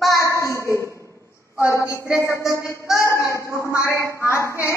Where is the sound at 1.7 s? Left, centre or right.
Left.